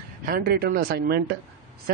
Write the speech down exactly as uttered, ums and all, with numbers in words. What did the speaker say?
Hand written assignment.